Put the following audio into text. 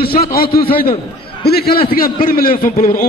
Dilshod Oltinsoydan. Buni ikkalasiga 1 million so'm puli bor.